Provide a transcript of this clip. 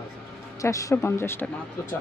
450 টাকা। মাত্র।